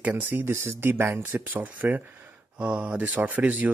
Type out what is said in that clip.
You can see this is the Bandzip software. The software is